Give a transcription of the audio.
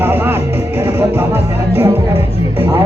ามารถนะครับความสามารถแต่ละเชือกนะครับเอา